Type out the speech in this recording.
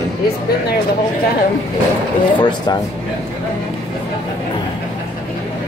It's been there the whole time. Yeah, first time.